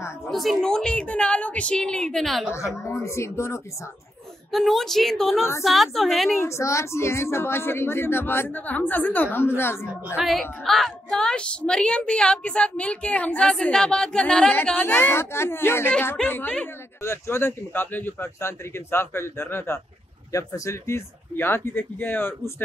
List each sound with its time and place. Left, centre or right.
0.3 s a woman's voice: centre
2.5 s speech: left
4.5 s a woman's voice: centre
6.4 s speech: left
10.1 s a woman's voice: centre
13.5 s a woman's voice: centre
14.7 s speech: left
15.0 s speech: left
17.0 s speech: left
20.3 s speech: left